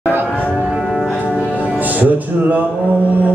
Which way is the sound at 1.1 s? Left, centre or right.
Right.